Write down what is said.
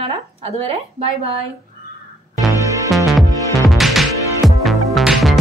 കാണാം. അതുവരെ bye bye.